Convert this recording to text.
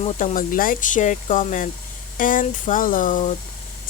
Kalimutang mag-like, share, comment, and follow.